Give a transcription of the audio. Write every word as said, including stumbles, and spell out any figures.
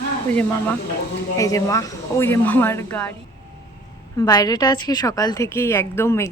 ওই যে মামা, এই যে মা, ওই যে মামার গাড়ি। বাইরেটা আজকে সকাল থেকেই একদম।